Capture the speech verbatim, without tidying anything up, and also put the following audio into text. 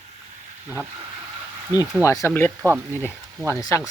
นะครับ มีหัวสำเร็จพร้อมนี่เลยหัวนี่สร้าง